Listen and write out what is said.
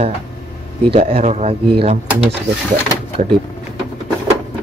Tidak error lagi, lampunya sudah tidak berkedip.